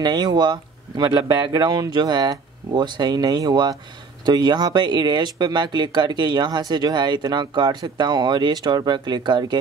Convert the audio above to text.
नहीं हुआ, मतलब बैकग्राउंड जो है वो सही नहीं हुआ। तो यहाँ पे इरेज पे मैं क्लिक करके यहाँ से जो है इतना काट सकता हूँ और रिस्टोर पर क्लिक करके।